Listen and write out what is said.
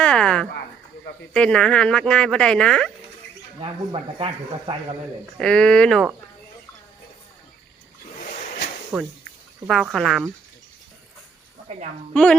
อ เต้นหน้าฮ้านมักง่ายบ่ได้นะ งานบุญบรรณการถือก็ใส่กันเลยเลย เออเนาะ พุ่น ผู้บ่าวข้าวหลาม มื้อ